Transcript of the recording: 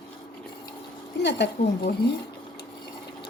І на такому вогні.